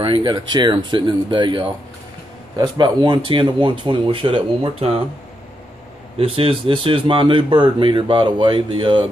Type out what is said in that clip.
I ain't got a chair I'm sitting in today, y'all. That's about 110 to 120. We'll show that one more time. This is my new bird meter, by the way, the